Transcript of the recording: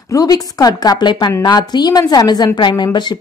Rubik's கார்டுக்கு apply பண்ணா 3 months Amazon Prime membership.